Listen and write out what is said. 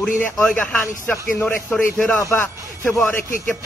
우리네 얼가 한이 섞인 노랫소리 들어봐. 세월의 깊게.